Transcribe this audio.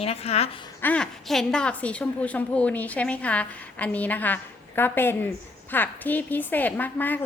นะคะ เห็นดอกสีชมพูชมพูนี้ใช่ไหมคะ อันนี้นะคะก็เป็นผักที่พิเศษมากๆ